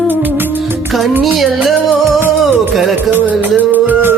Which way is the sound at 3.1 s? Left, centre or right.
Right.